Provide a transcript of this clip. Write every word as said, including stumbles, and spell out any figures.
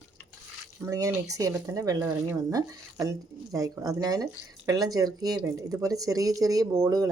നമ്മളിങ്ങനെ മിക്സ് ചെയ്യുമ്പോൾ തന്നെ വെള്ളം ഇറങ്ങി വന്ന് അതിൽ ഇതായിക്കോളും. അതിനതിന് വെള്ളം ചേർക്കുകയേ വേണ്ട. ഇതുപോലെ ചെറിയ ചെറിയ ബോളുകൾ.